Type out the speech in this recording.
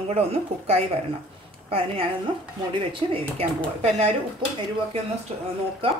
കൂടെ ഒന്ന് കുക്കായി വരണം. അപ്പോൾ അതിന് ഞാനൊന്ന് മൂടി വെച്ച് വേവിക്കാൻ പോവാം. ഇപ്പോൾ എല്ലാവരും ഉപ്പും എരിവൊക്കെ ഒന്ന് നോക്കുക.